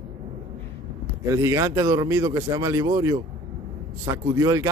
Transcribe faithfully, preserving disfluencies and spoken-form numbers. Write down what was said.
El gigante dormido que se llama Liborio sacudió el